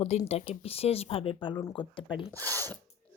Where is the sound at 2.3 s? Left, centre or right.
Centre.